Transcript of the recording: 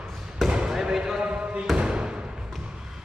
来，围着。